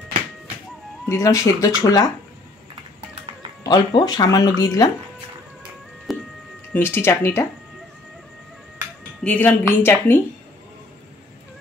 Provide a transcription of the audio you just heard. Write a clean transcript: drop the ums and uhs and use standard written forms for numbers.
দিয়ে দিলাম সেদ্ধ ছোলা, অল্প সামান্য দিয়ে দিলাম মিষ্টি চাটনিটা, দিয়ে দিলাম গ্রিন চাটনি।